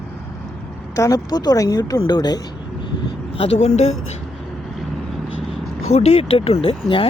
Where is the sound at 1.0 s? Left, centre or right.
Left.